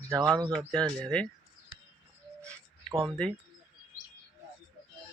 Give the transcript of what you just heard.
જવાનું છે અત્યારે લેરે કોમથી.